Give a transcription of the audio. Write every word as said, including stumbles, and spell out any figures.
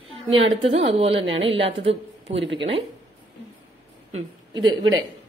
ഇനി അടുത്തതും അതുപോലെ തന്നെയാണ്, ഇല്ലാത്തത് പൂരിപ്പിക്കണേ. ഉം. ഇത് ഇവിടെ.